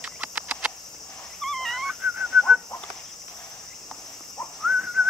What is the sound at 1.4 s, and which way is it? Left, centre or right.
Dog, centre.